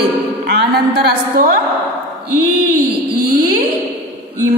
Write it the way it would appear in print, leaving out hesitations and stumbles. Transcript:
आ नंतर असतो E. E.